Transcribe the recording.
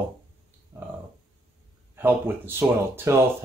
Help with the soil tilth,